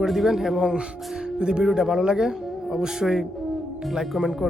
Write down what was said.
করে দিবেন এবং যদি ভিডিওটা ভালো লাগে অবশ্যই লাইক কমেন্ট।